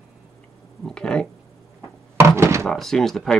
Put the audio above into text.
Okay, look at that. As soon as the paper